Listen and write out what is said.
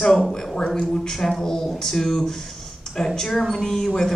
So, or we would travel to Germany, where there